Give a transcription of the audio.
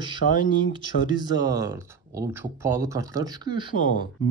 Shining Charizard. Oğlum çok pahalı kartlar çıkıyor şu an.